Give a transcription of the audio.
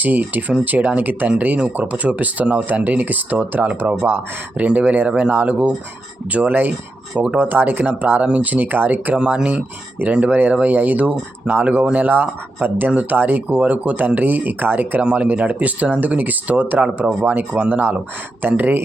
Tiffin చేయడానికి తండ్రి నువ్వు కృప చూపిస్తున్నావు తండ్రి, నీకు స్తోత్రాలు ప్రభా. 2024 జూలై 1వ తారీఖున ప్రారంభించిన ఈ కార్యక్రమాన్ని 2025 4వ నెల 18వ తారీఖు వరకు తండ్రి ఈ కార్యక్రమాలు మీరు నడిపిస్తున్నందుకు నీకు స్తోత్రాలు ప్రభా, నీకు వందనాలు తండ్రి.